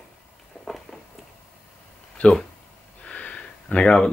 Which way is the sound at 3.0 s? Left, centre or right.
Left.